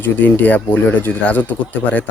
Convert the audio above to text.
যদি ইন্ডিয়া বলিউডে যদি রাজত্ব করতে পারে।